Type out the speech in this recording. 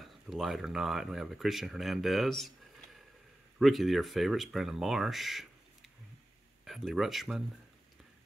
The light or not. And we have a Christian Hernandez. Rookie of the Year favorites, Brandon Marsh, Adley Rutschman,